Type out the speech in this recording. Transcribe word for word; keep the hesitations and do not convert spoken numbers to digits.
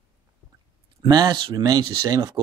Mass remains the same, of course.